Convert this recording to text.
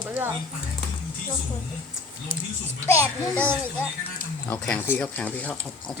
8เหมือนเดิมอีกแล้ว เอาแข่งพี่เขาแข่งพี่เขาเอาเอา